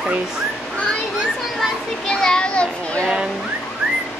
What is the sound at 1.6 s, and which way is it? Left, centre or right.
A child's voice, centre.